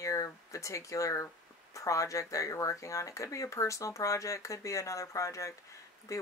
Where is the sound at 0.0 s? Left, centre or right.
Left.